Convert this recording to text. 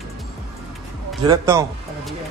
Diretão.